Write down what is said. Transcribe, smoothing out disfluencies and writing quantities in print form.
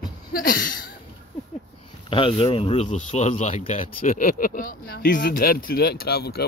I was there when Ruthless was like that too. Well, now he did that to that cop a couple.